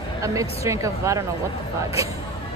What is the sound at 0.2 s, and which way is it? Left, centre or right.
A woman's voice, centre.